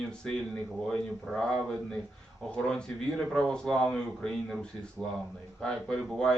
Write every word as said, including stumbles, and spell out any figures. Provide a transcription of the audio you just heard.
Сильних, воїнів праведних, охоронців віри православної України Русі славної. Хай перебуває.